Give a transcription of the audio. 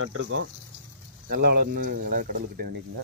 நட்டிருக்கோம். நல்லா வளரணும்னு எல்லாரும் கடவுள்கிட்ட வேண்டிக்கோங்க.